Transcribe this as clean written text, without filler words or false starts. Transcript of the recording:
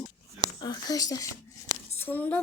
Arkadaşlar, sonunda.